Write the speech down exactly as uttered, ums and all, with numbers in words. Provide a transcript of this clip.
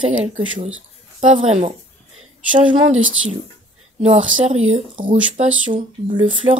Fait quelque chose? Pas vraiment. Changement de stylo. Noir sérieux, rouge passion, bleu fleur.